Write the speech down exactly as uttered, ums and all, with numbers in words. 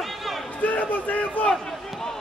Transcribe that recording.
Këtyre mos e jepon!